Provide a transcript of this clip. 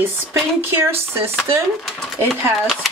Spincare system. It has